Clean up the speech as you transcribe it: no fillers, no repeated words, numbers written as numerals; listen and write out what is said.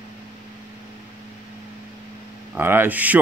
All right, sure.